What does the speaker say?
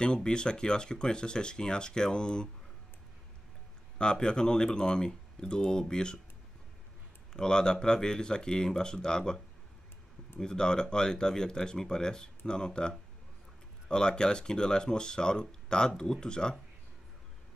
Tem um bicho aqui, eu acho que eu conheço essa skin, acho que é um... Ah, pior que eu não lembro o nome do bicho. Olha lá, dá pra ver eles aqui embaixo d'água. Muito da hora. Olha, ele tá vindo atrás de mim, parece. Não, não tá. Olha lá, aquela skin do Elasmossauro. Tá adulto já.